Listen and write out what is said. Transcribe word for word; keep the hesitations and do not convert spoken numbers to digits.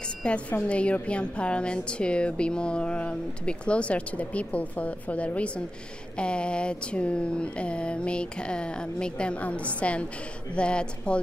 Expect from the European Parliament to be more, um, to be closer to the people for, for that reason, uh, to uh, make, uh, make them understand that politics.